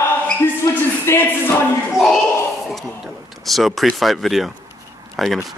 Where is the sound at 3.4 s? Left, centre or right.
Centre.